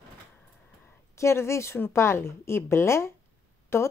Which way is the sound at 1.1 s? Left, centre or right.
Left.